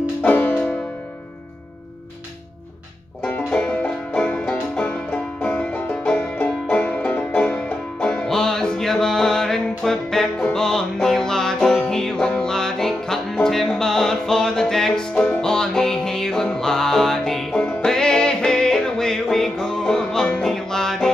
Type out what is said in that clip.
Was you ever in Quebec, bonny laddie, Hieland laddie, cutting timber for the decks, bonny Hieland laddie? Hey, hey, and away we go, bonny laddie.